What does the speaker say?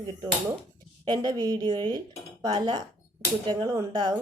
കിട്ടുള്ളൂ. എന്റെ വീഡിയോയിൽ പല കുറ്റങ്ങളും ഉണ്ടാവും.